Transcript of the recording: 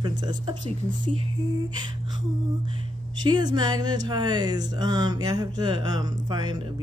Princess up so you can see her. Oh, she is magnetized. Yeah, I have to find a